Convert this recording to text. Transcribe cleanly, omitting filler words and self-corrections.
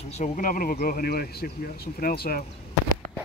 So we're going to have another go anyway, see if we get something else out.